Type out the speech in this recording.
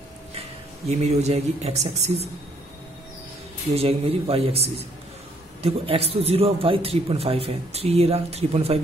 ये मेरी हो जाएगी एक्स एक्सिस, ये हो जाएगी मेरी वाई एक्सिस। देखो एक्स तो 0 है, वाई 3.5 है, 3 ये रहा, 3.5।